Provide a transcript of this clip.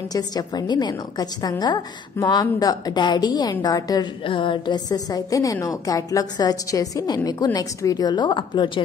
చేసి చెప్పండి. నేను ఖచ్చితంగా mom, daddy and daughter dresses అయితే నేను క్యాటలాగ్ సర్చ్ చేసి నేను మీకు నెక్స్ట్ వీడియోలో అప్లోడ్.